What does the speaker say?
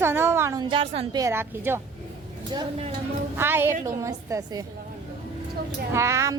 99 400 પેર રાખી. જો, આ એટલું મસ્ત છે. હા, આમ.